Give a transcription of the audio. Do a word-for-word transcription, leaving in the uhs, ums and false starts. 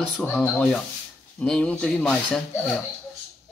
Ramo, olha, ó. Nenhum teve mais, certo? Aí, ó.